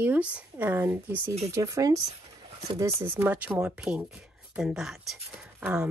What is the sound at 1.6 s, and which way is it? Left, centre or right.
Speech, right.